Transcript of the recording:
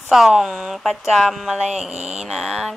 ส่องประจำอะไรอย่างนี้นะ